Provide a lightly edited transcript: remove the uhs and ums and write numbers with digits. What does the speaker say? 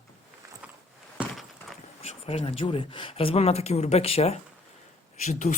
Muszę uważać na dziury. Raz byłem na takim urbexie, że.